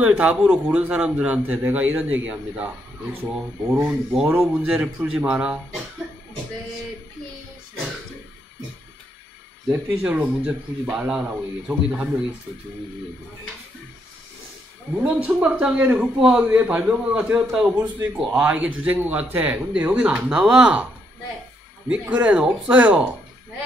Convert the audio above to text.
을 답으로 고른 사람들한테 내가 이런 얘기합니다. 그렇죠? 뭐로 문제를 풀지 마라. 뇌피셜. 뇌피셜로 문제 풀지 말라라고 얘기해. 저기도 한 명 있어, 중이 중에도. 물론 청각장애를 극복하기 위해 발명가가 되었다고 볼 수도 있고, 아, 이게 주제인 것 같아. 근데 여기는 안 나와. 네. 윗글에는 없어요. 네.